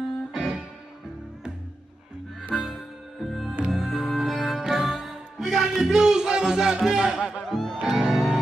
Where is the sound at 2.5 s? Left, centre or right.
Centre.